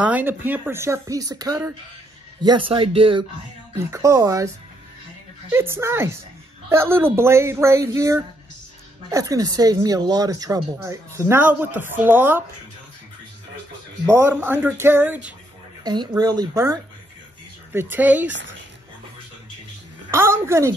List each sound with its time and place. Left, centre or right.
0.0 s speech: centre
5.5 s speech: centre
14.0 s speech: centre
20.1 s a sound: centre